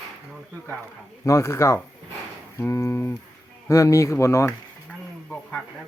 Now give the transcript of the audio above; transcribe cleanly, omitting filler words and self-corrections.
นอนคือเก่าครับ นอนคือเก่า เฮือนมีคือบ่นอน มันบ่คักแล้ว